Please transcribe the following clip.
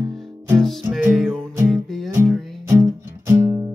This may only be a dream.